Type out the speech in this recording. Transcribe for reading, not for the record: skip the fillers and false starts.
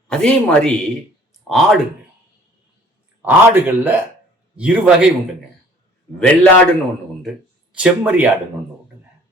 அதே மாதிரி ஆடுங்க, ஆடுகள்ல இரு வகை உண்டுங்க. வெள்ளாடுன்னு ஒன்று உண்டு, செம்மறி ஆடுன்னு ஒன்று உண்டுங்க.